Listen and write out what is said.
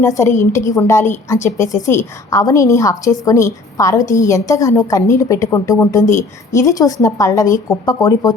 సరే ఇంటికి ఉండాలి అని చెప్పేసేసి అవనిని హక్ చేసుకుని పార్వతి ఎంతగానో కన్నీళ్లు పెట్టుకుంటూ ఉంటుంది. ఇది చూసిన పల్లవి కుప్ప కూలిపోతుంది.